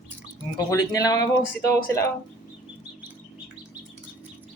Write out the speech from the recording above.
Ang kukulit nila mga boss, ito sila oh.